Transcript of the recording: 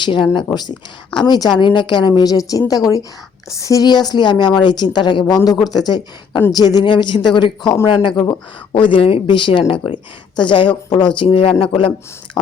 রান্না করছি। আমি জানি না কেন আমি যে চিন্তা করি, সিরিয়াসলি আমি আমার এই চিন্তাটাকে বন্ধ করতে চাই, কারণ যেদিনই আমি চিন্তা করি কম রান্না করব, ওই দিন আমি বেশি রান্না করি। তো যাই হোক, পোলাও চিংড়ি রান্না করলাম।